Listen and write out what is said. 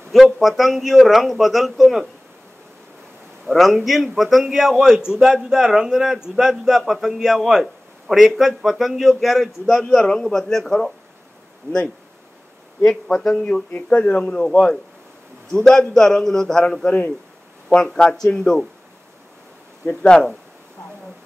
જો પતંગિયો રંગ બદલતો નથી, રંગીન પતંગિયા હોય, જુદા જુદા રંગના જુદા જુદા પતંગિયા હોય, પણ એક જ પતંગિયો ક્યારે જુદા જુદા રંગ બદલે ખરો? નહીં. એક પતંગિયો એક જ રંગનો હોય, જુદા જુદા રંગ ન ધારણ કરે, પણ કાચિંડો કેટલા રંગ?